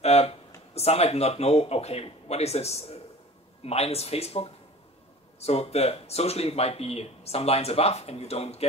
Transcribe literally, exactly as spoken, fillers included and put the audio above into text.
Uh, some might not know, okay, what is this uh, minus Facebook? So the social link might be some lines above and you don't get.